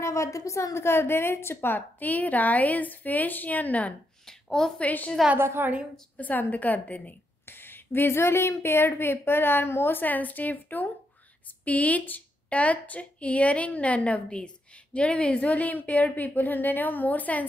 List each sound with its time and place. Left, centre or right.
0.0 s a woman's voice: left
4.3 s a woman's voice: centre
4.7 s a woman's voice: left
5.4 s a woman's voice: right
6.1 s a woman's voice: left
7.4 s a woman's voice: left